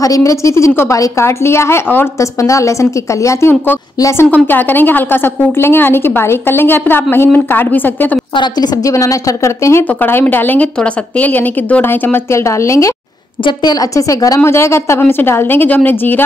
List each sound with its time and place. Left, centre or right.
0.0 s a woman's voice: left
2.1 s a woman's voice: left
8.8 s a woman's voice: left
14.4 s a woman's voice: left